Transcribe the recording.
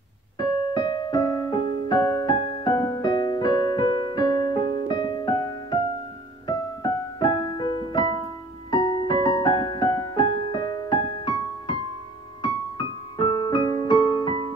(no speech)